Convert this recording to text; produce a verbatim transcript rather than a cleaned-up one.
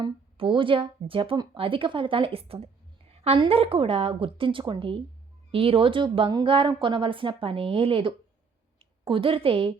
పూజ, జపం అధిక ఫలితాలను ఇస్తుంది. అందరూ కూడా గుర్తుంచుకోండి, ఈరోజు బంగారం కొనవలసిన పనే లేదు. కుదిరితే.